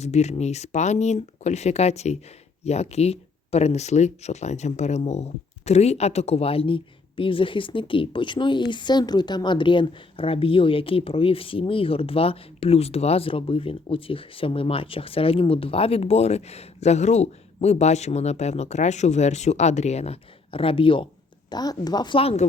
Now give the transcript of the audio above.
Збірній Іспанії кваліфікації, які перенесли шотландцям перемогу. Три атакувальні півзахисники. Почну із центру, там Адріен Рабьо, який провів 7 ігор, 2 плюс 2 зробив він у цих 7 матчах. В середньому 2 відбори за гру. Ми бачимо, напевно, кращу версію Адріена Рабьо. Та два фланги.